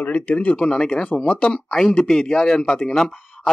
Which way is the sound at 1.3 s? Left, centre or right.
Left.